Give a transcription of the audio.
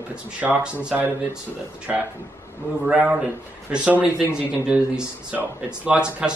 Put some shocks inside of it so that the track can move around, and there's so many things you can do to these. So it's lots of